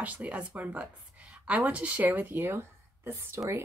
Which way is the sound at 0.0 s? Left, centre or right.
Centre.